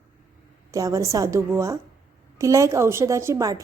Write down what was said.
त्यावर साधूबुवा तिला एक औषधाची बाटली.